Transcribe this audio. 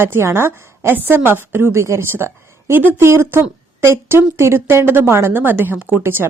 പറ്റിയാണ് SMF രൂപീകരിച്ചത്. ഇത് തീർത്തും തെറ്റും തിരുത്തേണ്ടതുമാണെന്നും അദ്ദേഹം കൂട്ടിച്ചേർത്തു.